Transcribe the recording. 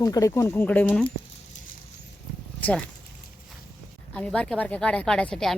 कुंकडे कोण कुंकडे म्हणून. चला, आम्ही बारक्या बारक्या काड्या काढायसाठी आम्ही.